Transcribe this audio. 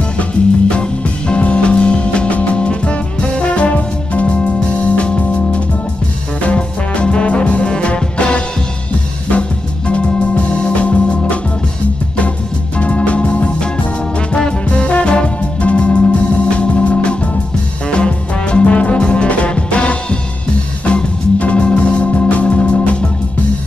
(no speech)